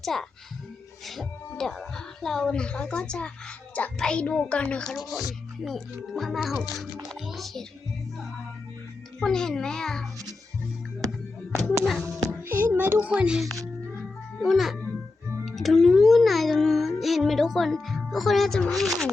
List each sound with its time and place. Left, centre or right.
0.0 s a child's voice: centre
5.6 s a child's voice: centre
9.2 s speech: centre
11.5 s speech: centre
12.5 s a sound: right
13.1 s speech: centre
14.4 s a child's voice: centre